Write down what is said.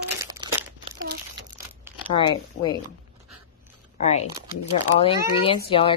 All right, wait. All right, these are all the ingredients. Y'all are